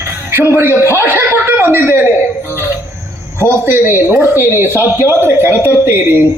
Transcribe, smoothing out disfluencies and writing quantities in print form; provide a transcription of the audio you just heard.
ಶುಂಭರಿಗೆ ಭಾಷೆ ಕೊಟ್ಟು ಬಂದಿದ್ದೇನೆ. ಹೋಗ್ತೇನೆ, ನೋಡ್ತೇನೆ, ಸಾಧ್ಯ ಆದರೆ ಕರೆತರ್ತೇನೆ.